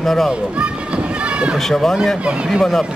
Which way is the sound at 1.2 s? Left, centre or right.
Right.